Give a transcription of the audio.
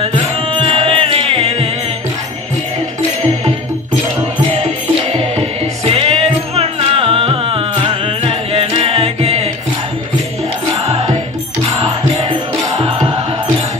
சேரும் அண்ணா எனக்கு.